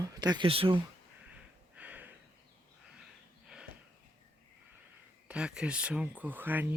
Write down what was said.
Takie są. Takie są, kochani.